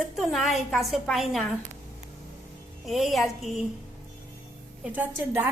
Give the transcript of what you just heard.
তো নাই, কাছে পাই না, এই আর কি। এটা হচ্ছে।